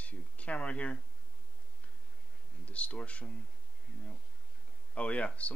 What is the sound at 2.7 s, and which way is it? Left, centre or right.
Speech, left.